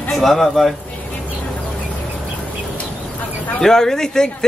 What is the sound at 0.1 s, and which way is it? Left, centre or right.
Speech, centre.